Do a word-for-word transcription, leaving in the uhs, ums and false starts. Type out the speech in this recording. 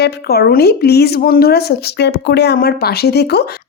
করোনি, প্লিজ বন্ধুরা সাবস্ক্রাইব করে আমার পাশে থেকো।